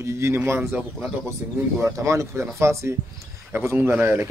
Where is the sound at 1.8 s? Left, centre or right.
Right.